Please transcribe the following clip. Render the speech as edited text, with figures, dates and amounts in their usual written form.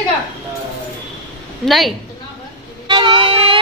नहीं।